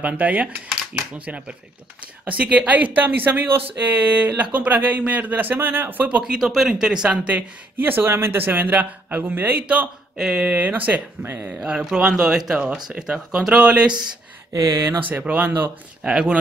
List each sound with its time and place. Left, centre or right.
0.0 s speech: right
6.2 s speech: centre; by 9.8 s right
10.1 s speech: centre; by 11.4 s right
11.4 s speech: centre
14.5 s speech: right
15.0 s speech: right
16.0 s speech: centre